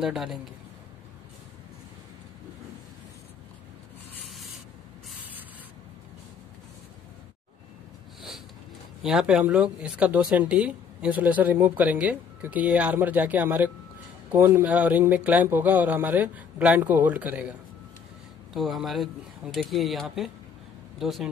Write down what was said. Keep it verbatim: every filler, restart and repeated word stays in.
अंदर डालेंगे। यहाँ पे हम लोग इसका दो senti insulation remove करेंगे, क्योंकि ये आर्मर जाके हमारे कोन रिंग में क्लैंप होगा और हमारे ब्लाइंड को होल्ड करेगा। तो हमारे हम देखिए यहाँ पे दो सेंटी।